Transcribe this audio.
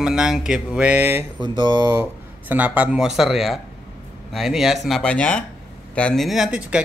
Menang giveaway untuk senapan Mauser ya. Nah ini ya senapannya. Dan ini nanti juga